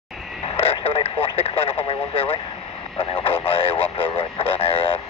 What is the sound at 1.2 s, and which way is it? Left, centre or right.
Radio, left.